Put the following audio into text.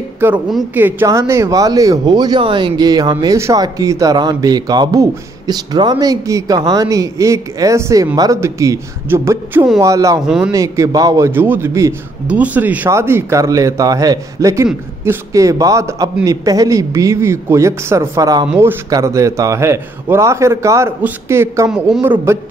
देखकर उनके चाहने वाले हो जाएंगे हमेशा की तरह बेकाबू। इस ड्रामे की कहानी एक ऐसे मर्द की जो बच्चों वाला होने के बावजूद भी दूसरी शादी कर लेता है, लेकिन इसके बाद अपनी पहली बीवी को यकसर फरामोश कर देता है और आखिरकार उसके कम उम्र बच्चे।